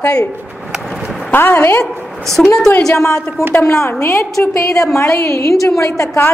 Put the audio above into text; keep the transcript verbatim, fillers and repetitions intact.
ஆகவே சுன்னத்துல் ஜமாத் கூட்டம்லாம் நேற்று பெய்த மழையில் இன்று முளைத்த கால்.